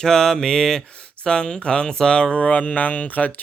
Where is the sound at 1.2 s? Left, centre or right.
Centre.